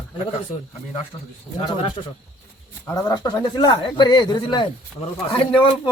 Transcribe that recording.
আমি কত দিছুন? আমি 800 দিছি। 8800। 8800 আইনে ছিলা একবার এই ধরে দিলেন। আমার অল্প আছে। আইনে অল্প।